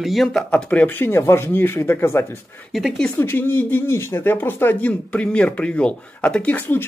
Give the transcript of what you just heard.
Клиента от приобщения важнейших доказательств. И такие случаи не единичны, это я просто один пример привел. А таких случаев